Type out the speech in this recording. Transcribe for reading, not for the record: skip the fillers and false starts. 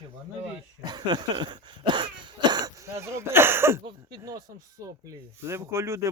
Навіщо? Та зроби, бо під носом соплі. Левко, люди.